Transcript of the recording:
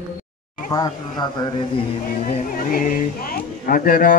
පසු සසරදී මිදෙන්නේ. අජරා.